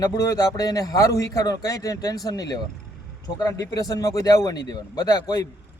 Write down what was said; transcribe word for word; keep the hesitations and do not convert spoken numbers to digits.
નબળું હોય તો આપણે એને સારું શીખવાડવાનું, કંઈ ટેન્શન નહીં લેવાનું. છોકરાને ડિપ્રેશનમાં કોઈ આવવા નહીં દેવાનું. બધા કોઈ.